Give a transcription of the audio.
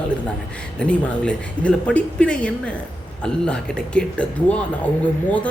இருந்தாங்க. கண்ணியமானவர்களே, இதில் படிப்பினை என்ன? அல்லாஹ் கிட்ட கேட்ட துவால அவங்க.